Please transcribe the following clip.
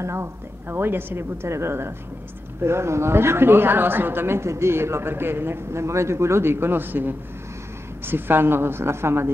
Notte, la voglia se li butterebbero dalla finestra. Però non osano assolutamente dirlo, perché nel momento in cui lo dicono si fanno la fama di